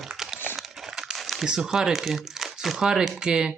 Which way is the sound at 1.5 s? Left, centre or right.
Centre.